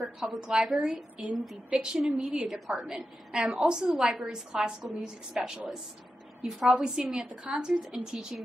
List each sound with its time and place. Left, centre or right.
0.0 s a woman's voice: centre
7.7 s a woman's voice: centre